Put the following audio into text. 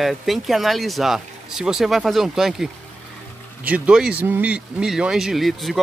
Tem que analisar. Se você vai fazer um tanque de 2 milhões de litros, igual